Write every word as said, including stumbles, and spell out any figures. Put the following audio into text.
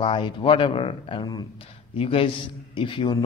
Light, whatever. And you guys, if you know.